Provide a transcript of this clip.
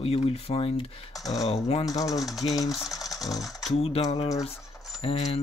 You will find $1 games, $2, and